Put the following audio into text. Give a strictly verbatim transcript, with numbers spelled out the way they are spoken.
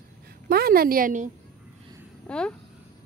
Mana dia nih? Hah?